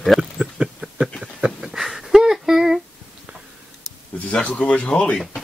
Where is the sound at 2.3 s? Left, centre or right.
Centre.